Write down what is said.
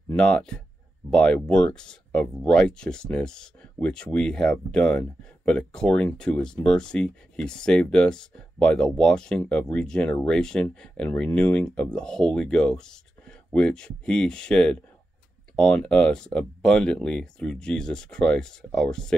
Not by works of righteousness which we have done, but according to his mercy he saved us by the washing of regeneration and renewing of the Holy Ghost, which he shed on us abundantly through Jesus Christ our Savior.